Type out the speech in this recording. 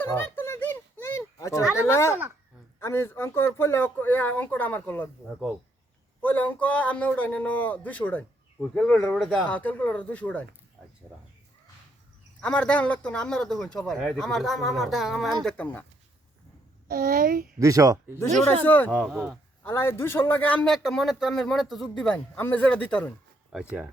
আচ্ছা, তাহলে আমি অঙ্ক পয়লা অঙ্কটা আমার কল লাগবো। হ্যাঁ, কও। পয়লা অঙ্ক আমি উড়াই নেন 200 উড়াই। কই ক্যালকুলেটর উড়ে দা? হ্যাঁ, ক্যালকুলেটর 200 উড়াই। আচ্ছা, রাখ। আমার দেখান লাগতো না, আপনারা দেখুন সবাই। হ্যাঁ, দেখুন, আমার দেখুন। দেখান, আমি দেখতাম না। এই। 200। 200 উড়াইছো? হ্যাঁ, কও। আলা, এই 200 লাগে আমি একটা মনে তো, আমি মনে তো যোগ দিবাই, আমি যেটা দিতারুন। আচ্ছা।